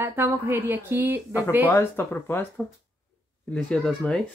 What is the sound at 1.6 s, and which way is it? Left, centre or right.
Speech, left.